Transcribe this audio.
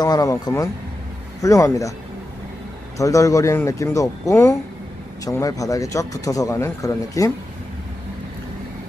하나만큼은 훌륭합니다. 덜덜거리는 느낌도 없고 정말 바닥에 쫙 붙어서 가는 그런 느낌.